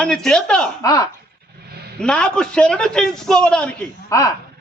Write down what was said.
అని చేత నాకు శరణు చేయించుకోవడానికి.